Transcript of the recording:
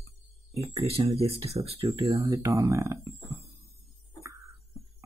ഇക്വേഷനിൽ just substitute ചെയ്താൽ മതി. ടോമ.